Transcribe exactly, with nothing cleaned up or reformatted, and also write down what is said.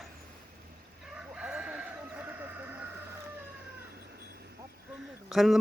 Bu aradan çıkan patatesler nerede? Kanalıma.